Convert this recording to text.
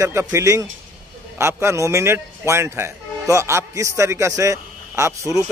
का फीलिंग आपका nominate point है, तो आप किस तरीके से आप शुरू।